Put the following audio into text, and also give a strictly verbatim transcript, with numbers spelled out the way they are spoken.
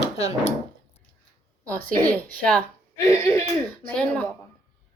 Um, Oh, sige, siya. Sayan mo. May ubo ko.